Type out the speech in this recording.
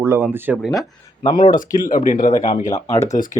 உள்ளே வந்துச்சு அப்படின்னா நம்மளோட ஸ்கில் அப்படின்றத காமிக்கலாம். அடுத்த ஸ்கில்.